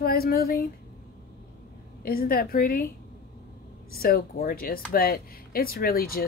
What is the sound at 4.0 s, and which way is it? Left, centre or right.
A woman's voice, left.